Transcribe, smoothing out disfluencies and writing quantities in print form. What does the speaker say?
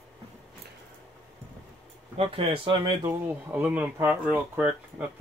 Okay, so I made the little aluminum part real quick.